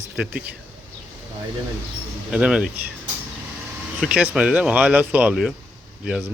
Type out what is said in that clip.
Tespit ettik. Daha edemedik. Edemedik. Su kesmedi değil mi? Hala su alıyor cihazımız.